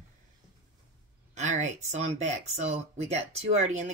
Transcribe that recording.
All right, so I'm back. So we got two already in the